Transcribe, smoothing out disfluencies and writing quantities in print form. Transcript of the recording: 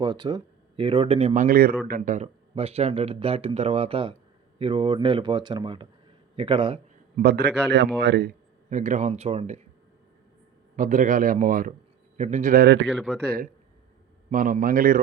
పోవచ్చు. ఈ రోడ్డుని మంగళగిరి రోడ్డు అంటారు. బస్ స్టాండ్ దాటిన తర్వాత ఈ రోడ్డుని వెళ్ళిపోవచ్చు అనమాట. ఇక్కడ భద్రకాళి అమ్మవారి విగ్రహం చూడండి. భద్రకాళి అమ్మవారు. ఇటు నుంచి డైరెక్ట్గా వెళ్ళిపోతే మనం మంగళగిరి.